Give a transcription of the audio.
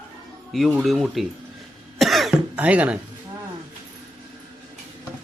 एवढे मोठे आहे का नाही? हा.